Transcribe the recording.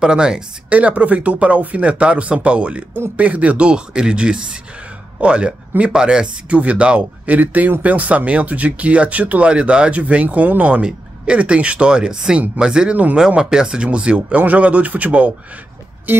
Paranaense. Ele aproveitou para alfinetar o Sampaoli. Um perdedor, ele disse. Olha, me parece que o Vidal, ele tem um pensamento de que a titularidade vem com o nome. Ele tem história, sim, mas ele não é uma peça de museu, é um jogador de futebol. E